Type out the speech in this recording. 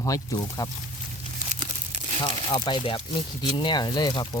หอยจูบครับ เขาเอาไปแบบมีขี้ดินแน่เลยครับผม